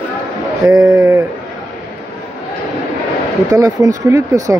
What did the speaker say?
O telefone escolhido, pessoal,